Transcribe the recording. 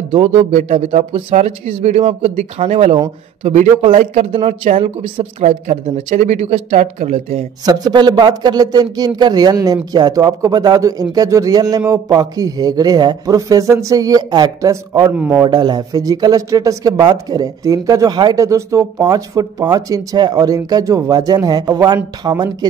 दो दो बेटा भी। तो आपको सारा चीज वीडियो में आपको दिखाने वाला हूँ, तो वीडियो को लाइक कर देना और चैनल को भी सब्सक्राइब कर देना। चलिए वीडियो को स्टार्ट कर लेते हैं। सबसे पहले बात कर लेते हैं इनकी इनका रियल नेम क्या है। तो आपको बता दूं इनका जो रियल नेम है वो पाखी हेगड़े है। प्रोफेशन से ये एक्ट्रेस और मॉडल है। फिजिकल स्टेटस के बात करें तो इनका जो हाइट है दोस्तों वो 5 फुट 5 इंच है और इनका जो वजन है वो 58 kg।